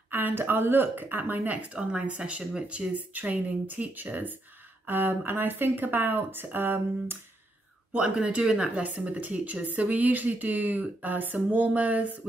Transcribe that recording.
And I'll look at my next online session, which is training teachers. And I think about what I'm going to do in that lesson with the teachers. So we usually do some warmers.